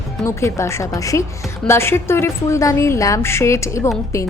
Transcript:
মুখের পাশাপাশি বাঁশের তৈরি ফুলদানি, ল্যাম্প শেড এবং পেন।